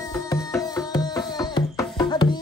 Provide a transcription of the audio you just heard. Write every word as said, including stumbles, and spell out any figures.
(no speech)